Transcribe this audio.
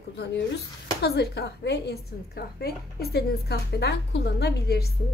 Kullanıyoruz. Hazır kahve, instant kahve. İstediğiniz kahveden kullanabilirsiniz.